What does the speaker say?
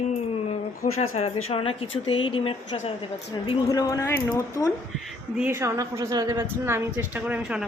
খোসা ছাড়াতে। স্বর্ণা কিছুতেই ডিমের খোসা ছাড়াতে পারছে না। ডিমগুলো মনে হয় নতুন, দিয়ে স্বর্ণা খোসা ছাড়াতে পারছে না। আমি চেষ্টা করে আমি স্বর্ণা।